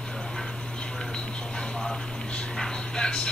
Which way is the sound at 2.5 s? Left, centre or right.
Centre.